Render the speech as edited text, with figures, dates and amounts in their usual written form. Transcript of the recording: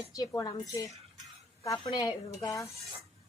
चे पण आमचे कापणे आहे बघा.